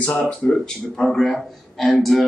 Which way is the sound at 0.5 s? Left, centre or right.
Centre.